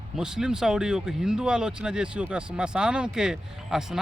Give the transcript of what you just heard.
मुस्लिम सौड़ी ఒక హిందూ ఆలోచన చేసి ఒక శ్మశానంకే.